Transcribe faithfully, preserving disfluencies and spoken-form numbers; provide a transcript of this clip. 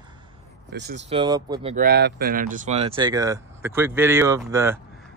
This is Philip with McGrath, and I just want to take a, a quick video of the